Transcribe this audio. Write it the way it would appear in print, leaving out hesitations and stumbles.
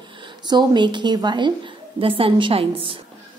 So make hay while the sun shines.